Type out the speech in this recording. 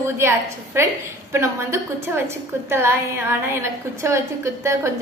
ஊதியாச்சு friend. இப்போ நம்ம வந்து குச்சை வச்சு குத்தலாம். ஆனால் எனக்கு குச்சை வச்சு குத்த கொஞ்சம்.